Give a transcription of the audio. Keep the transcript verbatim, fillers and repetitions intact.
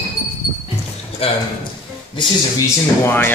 Um, this is the reason why.